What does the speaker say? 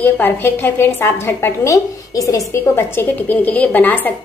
ये परफेक्ट है फ्रेंड्स, आप झटपट में इस रेसिपी को बच्चे के टिफिन के लिए बना सकते।